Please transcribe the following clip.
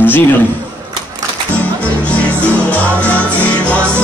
Živjeli!